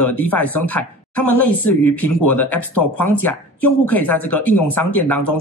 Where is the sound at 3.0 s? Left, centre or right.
Left.